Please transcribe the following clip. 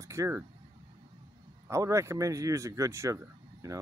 Cured. I would recommend you use a good sugar.